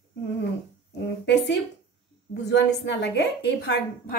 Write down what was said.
Passive বুজোৱা নিচিনা লাগে। এই ভাৰ্ব।